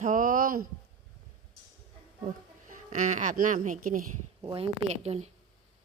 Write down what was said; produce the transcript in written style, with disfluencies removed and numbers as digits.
ทอง โอ้ อาบน้ำให้กินนี่หัวยังเปียกอยู่นี่